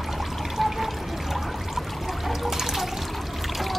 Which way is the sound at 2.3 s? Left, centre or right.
Centre.